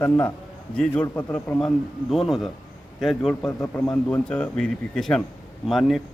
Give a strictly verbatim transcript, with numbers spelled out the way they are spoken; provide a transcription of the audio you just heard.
त्यांना जे जोडपत्र प्रमाण दोन होतं, त्या जोडपत्र प्रमाण दोनचं व्हेरिफिकेशन मान्य.